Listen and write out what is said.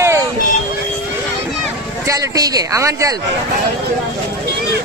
चल ठीक है अमन चल।